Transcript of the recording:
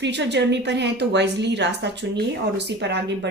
Spiritual journey पर हैं तो वाइजली रास्ता चुनिए और उसी पर आगे बढ़िए।